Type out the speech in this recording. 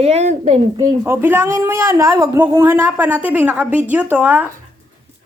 Ayan, 10K. O, bilangin mo yan, ha. Huwag mo kong hanapan, Ate Bing. Naka-video to, ha.